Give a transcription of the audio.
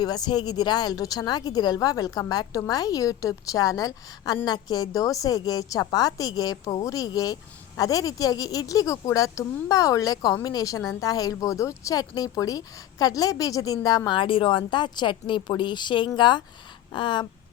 Viewers, ಹೇಗಿದ್ದೀರಾ? ಎಲ್ಲರೂ ಚೆನ್ನಾಗಿದ್ದೀರಲ್ವಾ? Welcome back to my YouTube channel. ಅನ್ನಕ್ಕೆ, ದೋಸೆಗೆ, ಚಪಾತಿಗೆ, ಪೂರಿಗೆ, ಅದೇ ರೀತಿಯಾಗಿ ಇಡ್ಲಿಗೂ ಕೂಡ ತುಂಬ ಒಳ್ಳೆ ಕಾಂಬಿನೇಷನ್ ಅಂತ ಹೇಳ್ಬೋದು. ಚಟ್ನಿ ಪುಡಿ, ಕಡಲೆ ಬೀಜದಿಂದ ಮಾಡಿರೋ ಅಂಥ ಚಟ್ನಿ ಪುಡಿ, ಶೇಂಗಾ.